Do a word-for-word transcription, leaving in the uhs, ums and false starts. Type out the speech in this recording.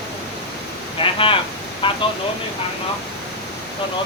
แต่ถ้าถ้าต้นโน้นไม่พังเนาะ ต้นโน้น